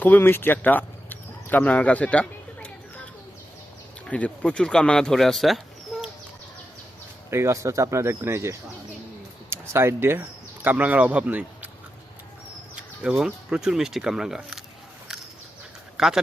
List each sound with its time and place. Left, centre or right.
0.0 s a sound: left
4.0 s speech: centre
7.3 s speech: right
10.2 s speech: right
13.1 s speech: centre
16.0 s speech: centre